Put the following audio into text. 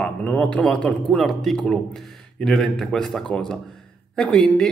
Non ho trovato alcun articolo inerente a questa cosa e quindi